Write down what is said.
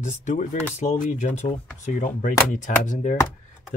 Just do it very slowly, gentle, so you don't break any tabs in there.